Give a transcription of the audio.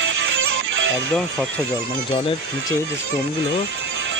একদম স্বচ্ছ জল, মানে জলের নিচে যে স্টোনগুলো।